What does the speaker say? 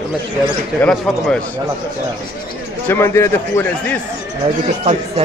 يلا تفطمات. يلا. الثمن ديال هذا خويا العزيز؟ هذه كتبقى.